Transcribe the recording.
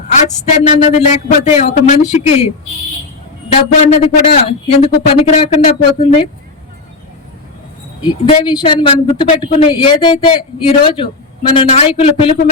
Oxygen అన్నది లేకపోతే ఒక మనిషికి డబ్బు అన్నది కూడా ఎందుకు పనికి రాకుండా పోతుంది. ఇదే విషయాన్ని మనం గుర్తుపెట్టుకుని ఏదైతే ఈ రోజు మన నాయకులు పిలుపు.